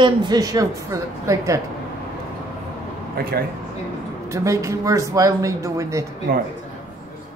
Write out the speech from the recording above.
10 fish out for like that. Okay. To make it worthwhile me doing it. Right.